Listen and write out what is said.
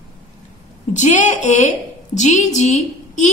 JAGGER।